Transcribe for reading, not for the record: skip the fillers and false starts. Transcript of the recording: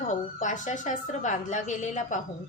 भाऊ पाशाशास्त्र बांधला गेलेला पाहून.